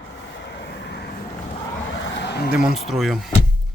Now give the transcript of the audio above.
Демонструю.